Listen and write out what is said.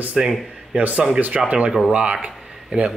This thing, you know, something gets dropped in like a rock and it